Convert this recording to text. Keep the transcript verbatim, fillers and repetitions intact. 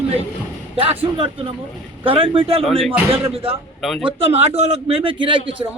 ఉన్నాయి, ట్యాక్సులు కడుతున్నాము, కరెంట్ మీటర్లు ఉన్నాయి మా పేర్ల మీద. మొత్తం ఆటోలకు మేమే కిరాయికి ఇచ్చినాము.